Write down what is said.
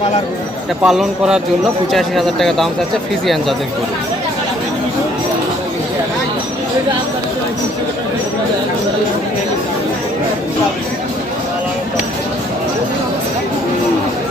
এটা পালন করার জন্য 85,000 টাকা দাম চাচ্ছে ফ্রিজিয়ান জাতের গরু।